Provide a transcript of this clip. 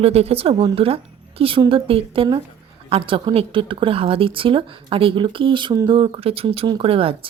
দেখেছো বন্ধুরা, কি সুন্দর দেখতে না? আর যখন একটু একটু করে হাওয়া দিচ্ছিল, আর এগুলো কি সুন্দর করে ছুমছুম করে বাজছে।